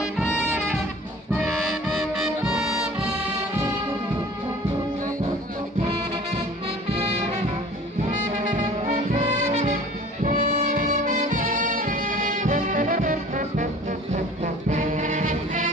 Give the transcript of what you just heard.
(no speech)